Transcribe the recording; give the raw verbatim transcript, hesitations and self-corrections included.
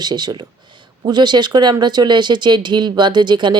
শেষ হলো। পুজো শেষ করে আমরা চলে এসেছি এই ঢিল বাঁধে, যেখানে।